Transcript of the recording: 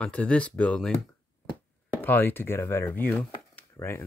onto this building, probably to get a better view, right?